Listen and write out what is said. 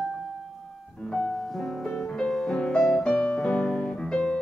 (no speech)